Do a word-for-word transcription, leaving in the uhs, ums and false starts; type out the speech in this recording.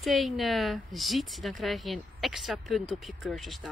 Meteen uh, ziet, dan krijg je een extra punt op je cursusdag.